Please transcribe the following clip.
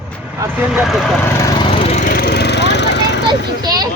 আর CNG.